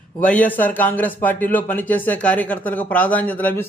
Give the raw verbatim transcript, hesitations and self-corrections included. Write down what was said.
వైఎస్ఆర్ కాంగ్రెస్ పార్టీలో పనిచేసే కార్యకర్తలకు ప్రాధాన్యత లభిస్తుంది.